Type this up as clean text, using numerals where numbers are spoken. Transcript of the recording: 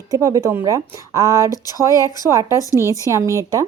দেখতে পাবে তোমরা। আর 6/128 নিয়েছি আমি এটা।